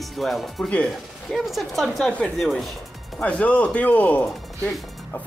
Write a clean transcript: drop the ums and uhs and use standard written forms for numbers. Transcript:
Esse duelo. Por quê? Porque você sabe que você vai perder hoje. Mas eu tenho...